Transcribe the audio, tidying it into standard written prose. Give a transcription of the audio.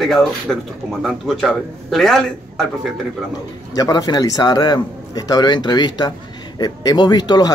Legado de nuestro comandante Hugo Chávez, leales al presidente Nicolás Maduro. Ya para finalizar esta breve entrevista, hemos visto los